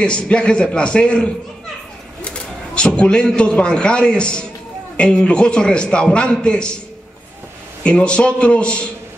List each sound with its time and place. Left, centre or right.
0.0 s a man's voice: centre
3.0 s a man's voice: centre
7.8 s a man's voice: centre